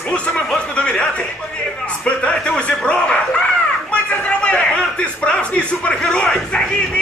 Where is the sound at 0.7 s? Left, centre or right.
Centre.